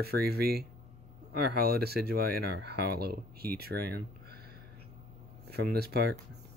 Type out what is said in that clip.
Free V, our Holo Decidueye, and our Holo Heatran from this part.